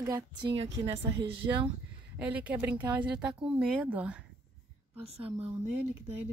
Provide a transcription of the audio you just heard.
Gatinho aqui nessa região, ele quer brincar, mas ele tá com medo, ó. Passa a mão nele, que daí ele